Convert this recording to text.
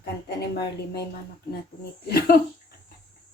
Kanta ni Marley, may manok na tumitlog.